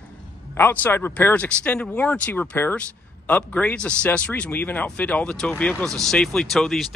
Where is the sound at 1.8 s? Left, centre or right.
Left.